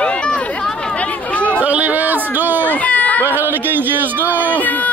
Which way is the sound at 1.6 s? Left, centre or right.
Right.